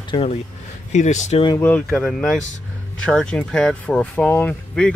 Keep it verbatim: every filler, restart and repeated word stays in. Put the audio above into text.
Internally heated steering wheel. You've got a nice charging pad for a phone. Vehicle.